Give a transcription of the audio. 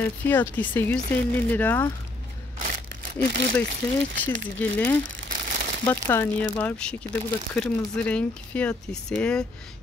Fiyatı ise 150 lira. Burada ise çizgili battaniye var. Bu şekilde, bu da kırmızı renk. Fiyatı ise